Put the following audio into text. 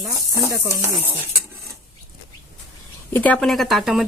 थंड करून घ्यायचं. इथे आपण एका ताटामध्ये.